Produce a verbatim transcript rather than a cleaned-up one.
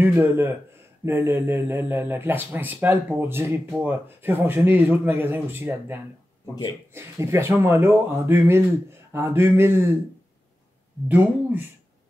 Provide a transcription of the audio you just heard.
Le, le, le, le, le- le- la, la place principale pour, dire, pour euh, faire fonctionner les autres magasins aussi là-dedans. Là. Comme OK. ça. Et puis à ce moment-là, en deux mille, en deux mille douze,